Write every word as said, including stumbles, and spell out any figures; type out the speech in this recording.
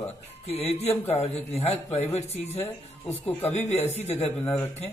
कि A T M card एक निहायत प्राइवेट चीज है, उसको कभी भी ऐसी जगह पर न रखें।